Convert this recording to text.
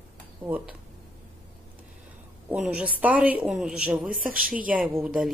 Вот. Он уже старый, он уже высохший, я его удалила.